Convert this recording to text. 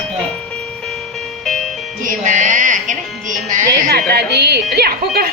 જેમાં કે ને જેમાં. જય માતાજી. અલી આખો.